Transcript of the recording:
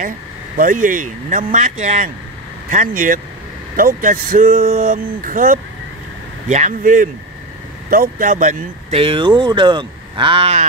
Bởi vì nó mát gan, thanh nhiệt, tốt cho xương khớp, giảm viêm, tốt cho bệnh tiểu đường.